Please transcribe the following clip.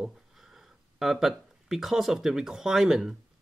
But because of the requirement